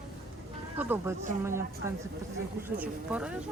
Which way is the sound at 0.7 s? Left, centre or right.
Centre.